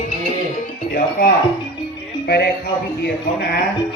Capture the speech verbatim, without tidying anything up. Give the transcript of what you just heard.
เดี๋ยวก็ ไม่ได้เข้าพิธีกับเขานะ